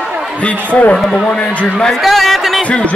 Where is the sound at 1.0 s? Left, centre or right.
Centre.